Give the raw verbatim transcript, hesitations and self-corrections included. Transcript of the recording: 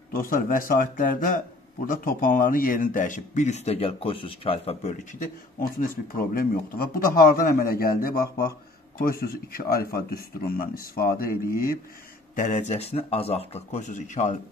Dostlar, vəsaitlərdə burada toplananların yerini dəyişib. bir üstə gəl kosinus iki alfa bölü ikidir. Onun üçün heç bir problem yoxdur. Və bu da hardan əmələ gəldi? Bax, bax, kosinus iki alfa düsturundan istifadə eləyib dərəcəsini azaltdıq. Kosinus iki.